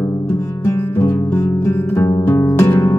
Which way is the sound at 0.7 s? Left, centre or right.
Left.